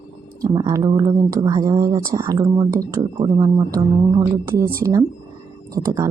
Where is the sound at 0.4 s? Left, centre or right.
Centre.